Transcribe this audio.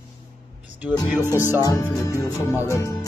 Just do a beautiful song for your beautiful mother.